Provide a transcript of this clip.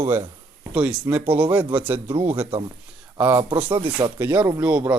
Тобто не полове, 22 там, а проста десятка. Я роблю обратно.